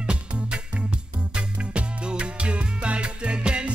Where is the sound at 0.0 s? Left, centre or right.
Right.